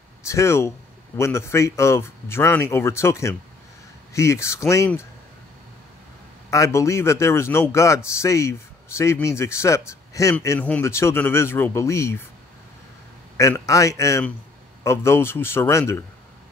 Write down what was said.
Till when the fate of drowning overtook him, he exclaimed, I believe that there is no God save, save means except, him in whom the children of Israel believe, and I am of those who surrender.